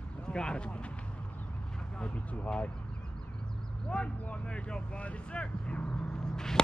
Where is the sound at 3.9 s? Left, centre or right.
Centre.